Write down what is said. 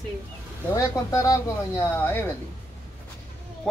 Sí. Le voy a contar algo, doña Evelyn.